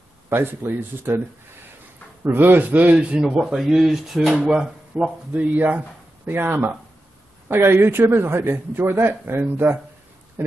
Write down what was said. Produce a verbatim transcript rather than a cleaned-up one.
Basically, it's just a reverse version of what they use to uh, lock the, uh, the arm up. Okay, YouTubers, I hope you enjoyed that, and uh,